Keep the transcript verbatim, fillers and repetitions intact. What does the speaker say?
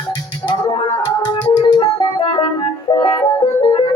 ভগবান।